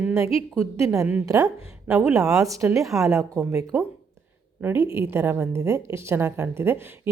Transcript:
ಚೆನ್ನಾಗಿ ಕುದ್ದ ನಂತರ ನಾವು ಲಾಸ್ಟಲ್ಲಿ ಹಾಲು ಹಾಕ್ಕೊಬೇಕು. ನೋಡಿ, ಈ ಥರ ಬಂದಿದೆ, ಎಷ್ಟು ಚೆನ್ನಾಗಿ ಕಾಣ್ತಿದೆ.